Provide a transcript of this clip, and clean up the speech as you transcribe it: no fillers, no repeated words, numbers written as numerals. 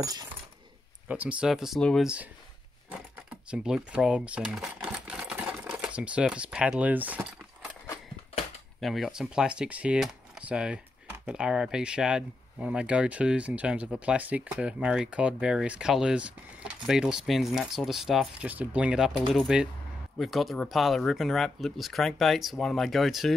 Got some surface lures, some bloop frogs and some surface paddlers. Then we got some plastics here. So got RIP Shad, one of my go-tos in terms of a plastic for Murray cod, various colours, beetle spins and that sort of stuff, just to bling it up a little bit. We've got the Rapala Rip and Wrap lipless crankbaits, one of my go-tos.